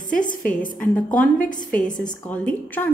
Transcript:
Cis face and the convex face is called the trans.